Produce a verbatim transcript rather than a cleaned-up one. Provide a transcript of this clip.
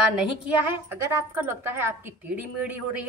नहीं किया है। अगर आपका लगता है आपकी टेढ़ी मेढ़ी हो रही है।